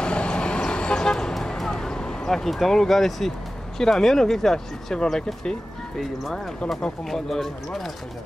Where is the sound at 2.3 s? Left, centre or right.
Centre.